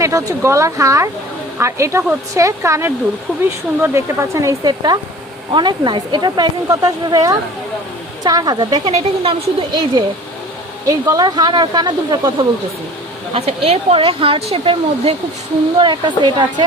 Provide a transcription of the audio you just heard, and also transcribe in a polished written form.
এটা হচ্ছে গলার হার আর এটা হচ্ছে কানের দুল, খুবই সুন্দর দেখতে পাচ্ছেন এই সেটটা অনেক নাইস। এটার প্রাইসিং কত আসবে ভাইয়া? 4000। দেখেন এটা কিন্তু আমি শুধু এই যে এই গলার হার আর কানের দুলটার কথা বলতেছি। আচ্ছা, এরপরে হার্ট শেপের মধ্যে খুব সুন্দর একটা সেট আছে।